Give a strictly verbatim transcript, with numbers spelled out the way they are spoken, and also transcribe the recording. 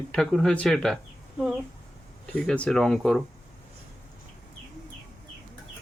ঠাকুর হয়েছে এটা? হুম। ঠিক আছে, রং করো।